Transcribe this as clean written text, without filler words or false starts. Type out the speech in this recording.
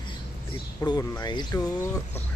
ఇప్పుడు నైటు.